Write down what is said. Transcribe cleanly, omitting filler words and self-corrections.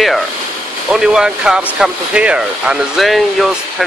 Here. Only one cups come to here, and then you turn.